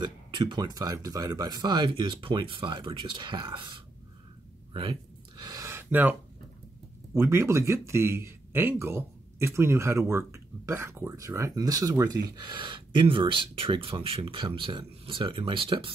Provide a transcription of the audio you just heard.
That 2.5 divided by 5 is 0.5, or just half, right? Now, we'd be able to get the angle if we knew how to work backwards, right? And this is where the inverse trig function comes in. So in my step